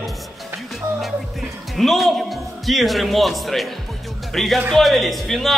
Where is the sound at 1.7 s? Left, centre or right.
Centre.